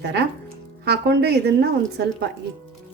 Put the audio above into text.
ಥರ ಹಾಕ್ಕೊಂಡು ಇದನ್ನು ಒಂದು ಸ್ವಲ್ಪ.